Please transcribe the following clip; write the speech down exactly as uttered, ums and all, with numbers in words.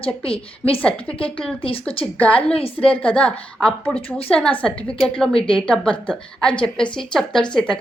చెప్పి మీ సర్టిఫికేట్లు తీసుకొచ్చి గాల్లో ఇసిరారు కదా, అప్పుడు చూశాను ఆ సర్టిఫికేట్లో మీ date of birth అని చెప్పేసి చెప్తాడు సీతాకాంత్.